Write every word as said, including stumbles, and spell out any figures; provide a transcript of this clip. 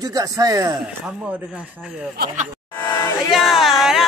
Juga saya. Sama dengan saya. Bangga. Ya.